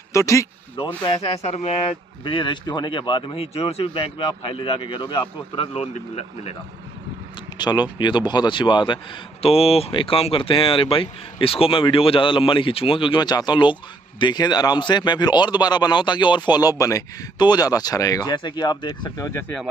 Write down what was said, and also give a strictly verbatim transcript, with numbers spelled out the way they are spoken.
तो ठीक, लोन तो ऐसा है सर, मैं बिजली रजिस्ट्री होने के बाद में ही जो भी बैंक में आप फाइल ले जाके गिरोगे आपको तुरंत लोन मिलेगा। चलो ये तो बहुत अच्छी बात है। तो एक काम करते हैं अरे भाई, इसको मैं वीडियो को ज़्यादा लंबा नहीं खींचूंगा क्योंकि मैं चाहता हूँ लोग देखें आराम से, मैं फिर और दोबारा बनाऊँ ताकि और फॉलोअप बने, तो वो ज़्यादा अच्छा रहेगा। जैसे कि आप देख सकते हो, जैसे हमारे।